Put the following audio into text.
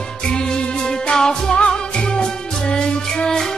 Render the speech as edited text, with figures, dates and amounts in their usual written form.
一到黄昏门。